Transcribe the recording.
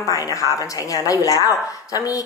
ไปนะคะ มันใช้งานได้อยู่แล้ว จะมี